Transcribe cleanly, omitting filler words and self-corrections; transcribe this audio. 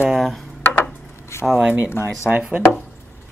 How I made my siphon.